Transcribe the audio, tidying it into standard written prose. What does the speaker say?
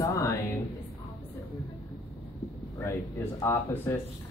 Sine, right, is opposite.